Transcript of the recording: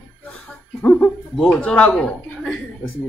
뭐 어쩌라고? 그렇습니다.